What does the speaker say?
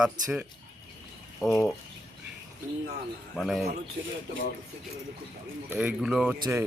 যাচ্ছে ও মানে এইগুলো হচ্ছে।